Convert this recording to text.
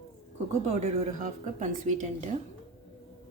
Cocoa powder ஒரு half cup அன்ஸ்வீட்டன்டு.